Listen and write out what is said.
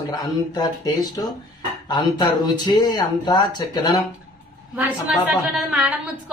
అంత టేస్ట్, అంత రుచి, అంత చక్కదనం. వర్షం వస్తట్లున్నది, మాడం.